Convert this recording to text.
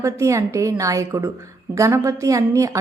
గణపతి అంటే నాయకుడు. గణపతి అన్ని.